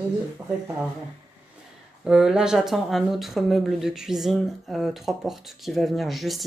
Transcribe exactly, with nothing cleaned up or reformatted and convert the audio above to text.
Répare. Euh, là, j'attends un autre meuble de cuisine, euh, trois portes qui va venir juste.